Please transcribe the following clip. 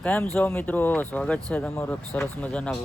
કેમ છો મિત્રો? સ્વાગત છે તમારું એક સરસ મજાના.